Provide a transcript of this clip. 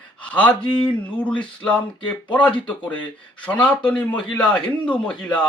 হাজি নুরুল ইসলামকে পরাজিত করে সনাতনী মহিলা, হিন্দু মহিলা।